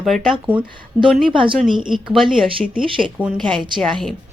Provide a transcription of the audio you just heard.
टाकून दोन्ही बाजूनी इक्वली अशी ती शेकून घ्यायची आहे.